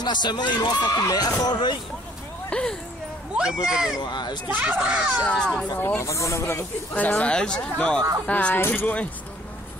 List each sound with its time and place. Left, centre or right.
0.0 s speech: left
1.4 s speech: left
2.5 s speech: centre
3.3 s a child's voice: centre
4.0 s speech: left
4.6 s a child's voice: centre
5.2 s speech: centre
5.8 s speech: left
6.9 s speech: centre
8.5 s speech: left